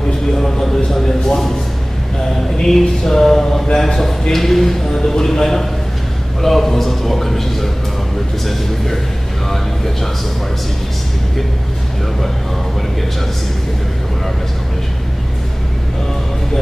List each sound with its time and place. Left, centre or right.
0.4 s a man's voice: centre